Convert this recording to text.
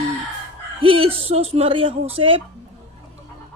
Jesus Maria Joseph.